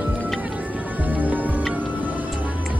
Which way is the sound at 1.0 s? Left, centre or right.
Right.